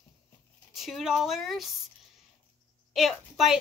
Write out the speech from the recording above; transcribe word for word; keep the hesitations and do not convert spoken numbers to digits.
two dollars. It by